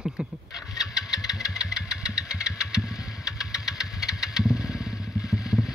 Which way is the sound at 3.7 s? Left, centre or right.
Left.